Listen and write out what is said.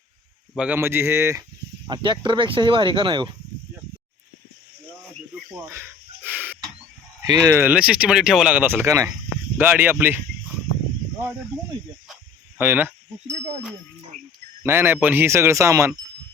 बघा, म्हणजे हे ट्रॅक्टरपेक्षा हे भारी का नाही हो? हे लय सिस्टीमॅटिक ठेवावं लागत असेल का नाही गाडी आपली? गाड्या दोन आहे त्या. होय ना? दुसरी गाडी आहे. नाही नाही, पण ही सगळं सामान.